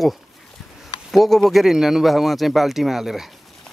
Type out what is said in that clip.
Poco बोकेर हिँड्नु भयो उहाँ चाहिँ बाल्टीमा हालेर।